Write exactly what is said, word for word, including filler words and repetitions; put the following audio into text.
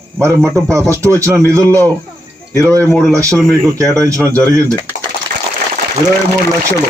మరి మొత్తం ఫస్ట్ వచ్చిన నిధుల్లో ఇరవై మూడు లక్షలు మీకు కేటాయించడం జరిగింది. ఇరవై మూడు లక్షలు.